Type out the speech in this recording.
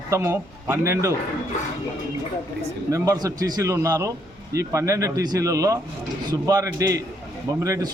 మొత్తము 12 మెంబర్స్ టీసీలు ఉన్నారు. ఈ 12 టీసీలలో సుబ్బారెడ్డి, బొమ్మిరెడ్డి.